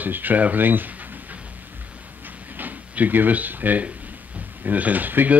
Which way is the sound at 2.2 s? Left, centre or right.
Right.